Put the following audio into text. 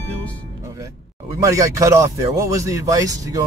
Pills. Okay. We might have got cut off there. What was the advice to go